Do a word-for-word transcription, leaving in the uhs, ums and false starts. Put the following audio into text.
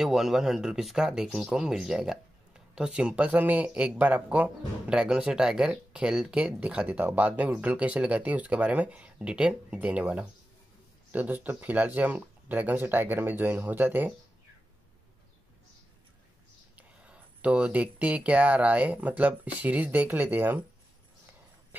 One one hundred rupees का देखने को मिल जाएगा। तो सिंपल सा मैं एक बार आपको ड्रैगन से टाइगर खेल के दिखा देता हूँ, बाद में विड्रॉल कैसे लगाती है उसके बारे में डिटेल देने वाला हूँ। तो दोस्तों फिलहाल से हम ड्रैगन से टाइगर में ज्वाइन हो जाते हैं। तो देखते हैं क्या आ रहा है, मतलब सीरीज देख लेते हैं हम।